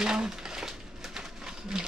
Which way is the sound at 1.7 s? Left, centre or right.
Centre.